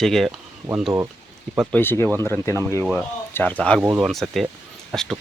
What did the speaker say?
ಒಂದು 20 ಪೈಸೆಗೆ ಒಂದರಂತೆ ನಮಗೆ ಇವು ಚಾರ್ಜ್ ಆಗ್ಬೋದು ಅನಿಸುತ್ತೆ ಅಷ್ಟು.